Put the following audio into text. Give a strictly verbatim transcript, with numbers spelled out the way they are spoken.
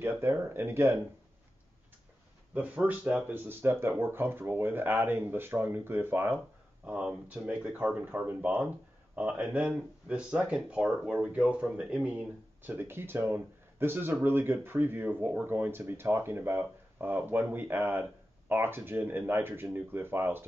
Get there. And again, the first step is the step that we're comfortable with, adding the strong nucleophile um, to make the carbon-carbon bond. Uh, and then the second part, where we go from the imine to the ketone, this is a really good preview of what we're going to be talking about uh, when we add oxygen and nitrogen nucleophiles to